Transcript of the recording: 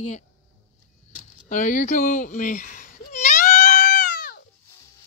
Alright, you're coming with me. No!